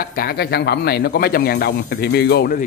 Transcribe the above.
Tất cả cái sản phẩm này nó có mấy trăm ngàn đồng thì Migo nó thì.